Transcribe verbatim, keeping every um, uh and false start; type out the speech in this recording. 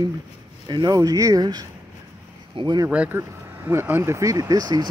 In those years, winning record, went undefeated this season.